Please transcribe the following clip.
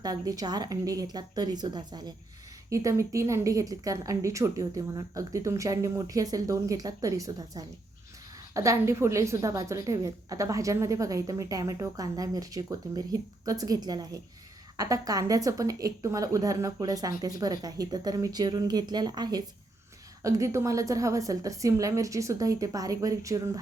अगदी 4 अंडी घेतलात तरीसुद्धा चालेल. इथं मी 3 अंडी घेतलीत कारण अंडी छोटी होती म्हणून. अगदी तुमची अंडी मोठी असेल 2 घेतलात तरीसुद्धा चालेल. आता अंडी फोडलेलीसुद्धा बाजूला ठेवूयात. आता भाज्यांमध्ये बघा, इथं मी टॅमॅटो, कांदा, मिरची, कोथिंबीर इतकंच घेतलेलं आहे. आता कांद्याचं पण एक तुम्हाला उदाहरणं पुढे सांगतेच बरं का. इथं तर मी चिरून घेतलेलं आहेच. अगदी तुम्हाला जर हवं असेल तर सिमला मिरचीसुद्धा इथे बारीक बारीक चिरून.